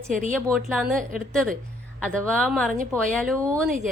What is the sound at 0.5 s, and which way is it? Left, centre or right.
A woman's voice, centre.